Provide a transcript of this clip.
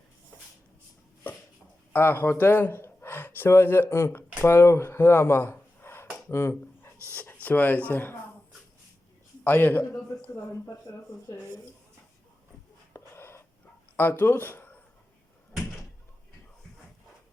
А готель називається Панорама. Називається. А я Добре сказав, він перший раз вообще. А тут?